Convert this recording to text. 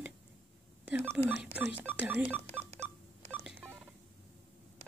That's where I first started.